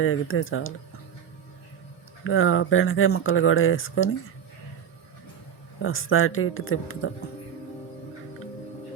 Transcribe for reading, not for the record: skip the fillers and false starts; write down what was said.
వేగితే చాలు. బెండకాయ ముక్కలు కూడా వేసుకొని కాస్త అటు ఇటు తిప్పుతాం.